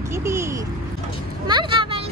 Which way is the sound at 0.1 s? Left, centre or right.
Centre.